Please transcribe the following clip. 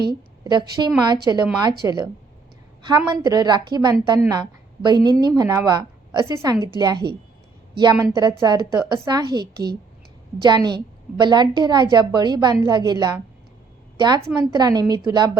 रक्षे मा चल मा चल. हा मंत्र राखी बांधताना बहिणींनी म्हणावा असे सांगितले आहे. या मंत्राचा अर्थ असा आहे की ज्याने बलाढ्य राजा बळी बांधला गेला त्याच मंत्राने मी तुला.